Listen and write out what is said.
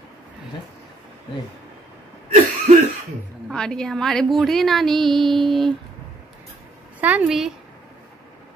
और ये हमारे बूढ़ी नानी सानवी।